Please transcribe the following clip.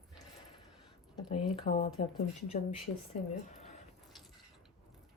Zaten yeni kahvaltı yaptığım için canım bir şey istemiyor.